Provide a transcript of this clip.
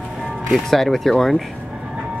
You excited with your orange?